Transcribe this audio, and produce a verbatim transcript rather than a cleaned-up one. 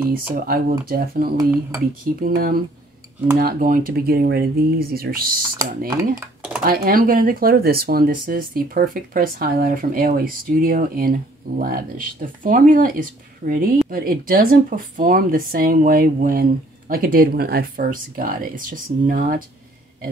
So I will definitely be keeping them. Not going to be getting rid of these. These are stunning. I am going to declutter this one. This is the Perfect Press Highlighter from A O A Studio in Lavish. The formula is pretty, but it doesn't perform the same way when, like it did when I first got it. It's just not